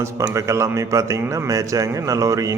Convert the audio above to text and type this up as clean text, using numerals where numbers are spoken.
பண்ணுறதுக்கு எல்லாமே பார்த்தீங்கன்னா மேட்ச் ஆகுங்க. நல்ல ஒரு.